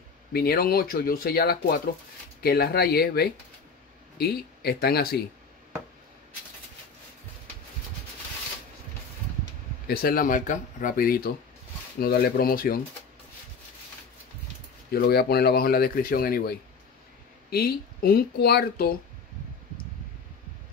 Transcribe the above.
Vinieron 8, yo usé ya las 4 que las rayé, ¿ve? Y están así. Esa es la marca, rapidito, no darle promoción. Yo lo voy a poner abajo en la descripción anyway. Y un cuarto.